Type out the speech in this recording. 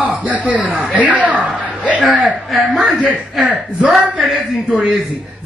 Ya kera. Manje zonke lezi zinto lezi.